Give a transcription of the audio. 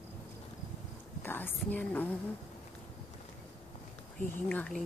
Taas niyan, oh. Hihingalin.